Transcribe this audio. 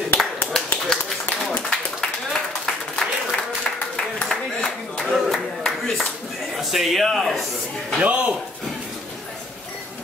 I say yo. Yo.